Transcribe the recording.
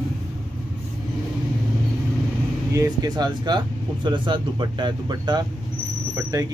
ये इसके साथ इसका खूबसूरत सा दुपट्टा है। दुपट्टे की।